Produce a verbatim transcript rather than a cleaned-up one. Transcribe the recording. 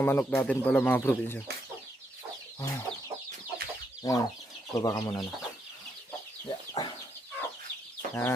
Manok natin pala, mga probinsya. Ah. Yan. Baba ka muna na. Yeah.